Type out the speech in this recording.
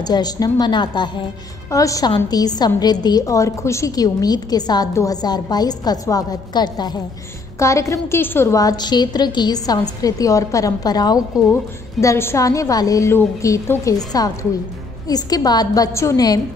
जश्न मनाता है और शांति, समृद्धि और खुशी की उम्मीद के साथ 2022 का स्वागत करता है। कार्यक्रम की शुरुआत क्षेत्र की संस्कृति और परंपराओं को दर्शाने वाले लोकगीतों के साथ हुई। इसके बाद बच्चों ने।